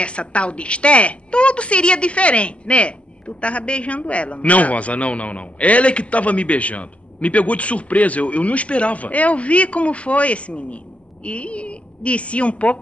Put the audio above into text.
Essa tal de Esther, tudo seria diferente, né? Tu tava beijando ela, não tava? Não, Rosa, não, não, não. Ela é que tava me beijando. Me pegou de surpresa, eu não esperava. Eu vi como foi esse menino. E desci um pouco.